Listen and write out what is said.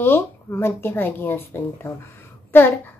एक मध्यभागी असतो इथं. तर.